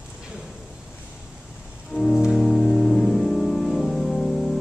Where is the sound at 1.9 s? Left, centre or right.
Right.